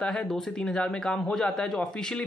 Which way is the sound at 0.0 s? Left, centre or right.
Centre.